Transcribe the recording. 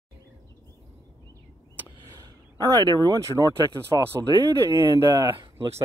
All right, everyone, it's your North Texas Fossil Dude, and looks like